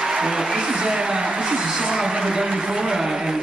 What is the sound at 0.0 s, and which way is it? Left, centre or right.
A woman's voice, centre.